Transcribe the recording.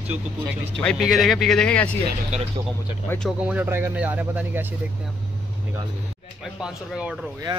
भाई पी के देखे कैसी है। भाई choco mocha try करने जा रहे हैं, पता नहीं कैसी है, देखते हैं आप। निकाल के। भाई 500 रुपये का ऑर्डर हो गया।